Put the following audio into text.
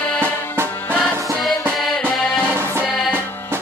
Matczyne ręce.